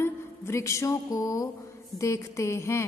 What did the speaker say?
वृक्षों को देखते हैं।